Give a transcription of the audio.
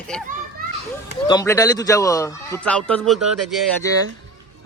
Complaint आली तुझ्यावर, तू चावतच बोलतो त्याचे याचे.